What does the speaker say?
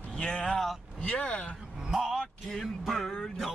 Yeah. Yeah. Mockingbird.